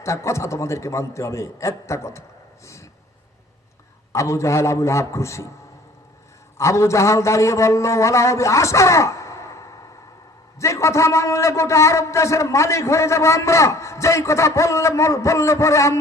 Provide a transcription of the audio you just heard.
একটা কথা তোমাদেরকে মানতে হবে, একটা কথা। আবু জাহাল আবু লাহাব খুশি। আবু জাহাল দাঁড়িয়ে বলল, ওয়ালা হবে আশারা, যে কথা মানলে গোটা আরব দেশের মালিক হয়ে যাব আমরা, যেই কথা বললে পরে।